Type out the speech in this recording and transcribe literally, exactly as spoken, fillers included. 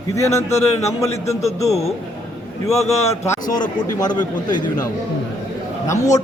ಇದೇನಂತಾರೆ, ನಮ್ಮಲ್ಲಿದ್ದಂಥದ್ದು ಇವಾಗ ನಾಲ್ಕು ಸಾವಿರ ಕೋಟಿ ಮಾಡಬೇಕು ಅಂತ ಇದೀವಿ ನಾವು. ನಮ್ಮ.